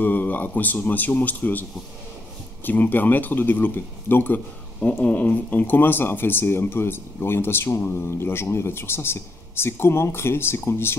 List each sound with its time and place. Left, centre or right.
0.0 s a man's voice: left